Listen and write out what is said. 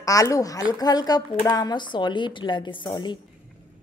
আলু হালকা হালকা পোড়া আমার সলিড লাগে, সলিড।